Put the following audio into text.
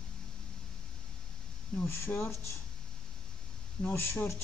No search. No search.